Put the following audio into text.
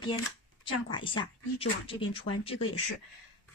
边这样刮一下，一直往这边穿，这个也是。